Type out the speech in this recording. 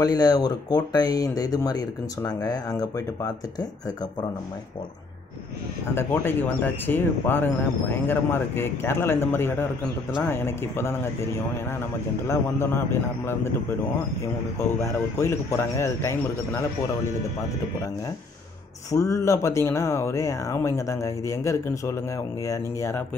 வழியில் ஒரு கோட்டை இந்த இது மாதிரி இருக்குதுன்னு சொன்னாங்க. அங்கே போயிட்டு பார்த்துட்டு அதுக்கப்புறம் நம்ம போகலாம். அந்த கோட்டைக்கு வந்தாச்சு. பாருங்களேன், பயங்கரமாக இருக்குது. கேரளாவில் இந்த மாதிரி இடம் இருக்குன்றதுலாம் எனக்கு இப்போ தானங்க தெரியும். ஏன்னா நம்ம ஜென்ரலாக வந்தோன்னா அப்படியே நார்மலாக இருந்துட்டு போயிடுவோம். இவங்க இப்போ வேறு ஒரு கோயிலுக்கு போகிறாங்க, அது டைம் இருக்கிறதுனால போகிற வழியில் இதை பார்த்துட்டு போகிறாங்க. ஃபுல்லாக பார்த்தீங்கன்னா ஒரே ஆமைங்க தாங்க. இது எங்கே இருக்குதுன்னு சொல்லுங்கள். நீங்கள் யாராவது போய்.